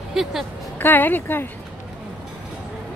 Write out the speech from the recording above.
Car, ano car?